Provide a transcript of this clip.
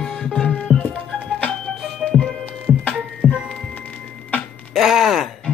Ah!